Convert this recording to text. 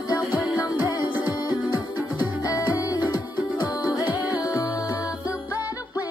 When I'm dancing, hey, oh, yeah, I feel better when.